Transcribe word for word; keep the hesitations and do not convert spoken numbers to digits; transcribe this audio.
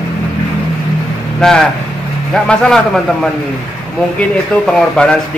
Nah, nggak masalah teman-teman. Mungkin itu pengorbanan sedikit.